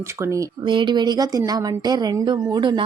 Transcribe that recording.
వేడివేడిగా తిన్నామంటే 2, 3,